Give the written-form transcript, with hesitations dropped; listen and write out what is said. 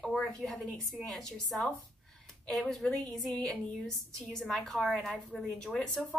or if you have any experience yourself. It was really easy and to use in my car, and I've really enjoyed it so far.